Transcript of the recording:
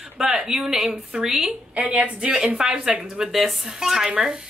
But you name 3, and you have to do it in 5 seconds with this timer.